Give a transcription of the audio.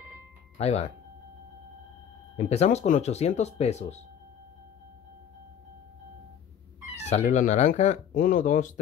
Ahí va. Empezamos con 800 pesos. Salió la naranja. 1, 2,